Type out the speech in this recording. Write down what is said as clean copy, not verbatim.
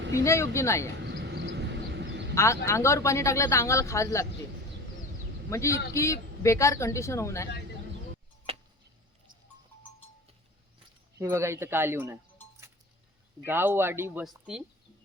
पिण्यायोग्य नाही आहे. अंगावर पाणी टाकलं तर अंगाला खाज लागते, म्हणजे इतकी बेकार कंडिशन होऊन आहे. हे बघा, इथं का लिहून आहे, गाववाडी वस्ती.